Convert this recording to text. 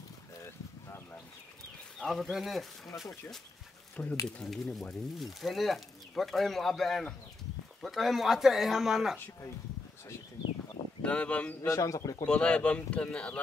Hapo tena. Kuna tochi eh? Toa hiyo beti ingine bwana nini? Tena. Poto mu abe ena. Poto mu ate e hamana. Shika hivi. Usishike hivi. Nishaanza kurekodi.